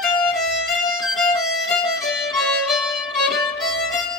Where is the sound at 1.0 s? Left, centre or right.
Centre.